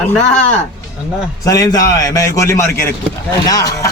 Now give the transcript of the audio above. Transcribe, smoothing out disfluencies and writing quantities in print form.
अन्ना। सलीम साहब है, मैं गोली मार के रख दूंगा।